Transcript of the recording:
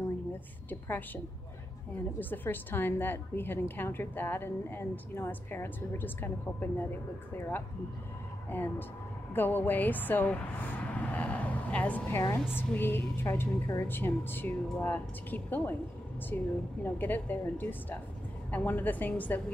Dealing with depression. And it was the first time that we had encountered that, and you know, as parents, we were just kind of hoping that it would clear up and go away. So as parents, we tried to encourage him to keep going, to, you know, get out there and do stuff. And one of the things that we